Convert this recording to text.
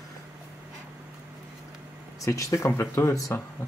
Все читы комплектуются.